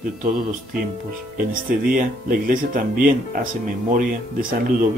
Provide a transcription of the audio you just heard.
de todos los tiempos. En este día, la Iglesia también hace memoria de San Ludovico.